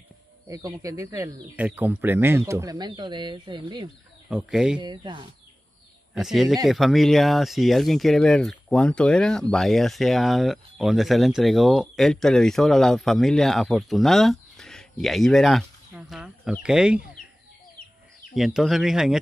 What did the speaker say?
Como quien dice, El complemento. El complemento de ese envío. Ok. Así es de que, familia, si alguien quiere ver cuánto era, váyase a donde se le entregó el televisor a la familia afortunada y ahí verá. Ajá. Ok. Y entonces, mija, en